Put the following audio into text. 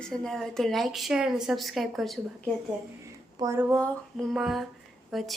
પસંદ આવે તો લાઈક, શેર અને સબસ્ક્રાઈબ કરજો. બાકી અત્યારે પર્વ મમ્મા પછી.